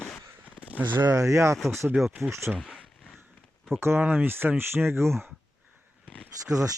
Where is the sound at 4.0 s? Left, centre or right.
Right.